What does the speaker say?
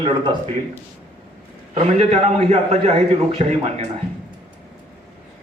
लढत असतील तर म्हणजे त्यांना मग ही आता जी आहे ती लोकशाही मान्य नाही.